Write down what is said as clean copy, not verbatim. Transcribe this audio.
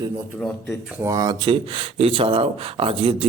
নতুনত্বের ছোঁয়া আছে। এছাড়াও আজকের।